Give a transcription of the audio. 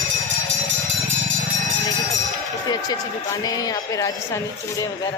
देखिए कितनी अच्छी अच्छी दुकानें हैं यहाँ पे, राजस्थानी चूड़े वगैरह।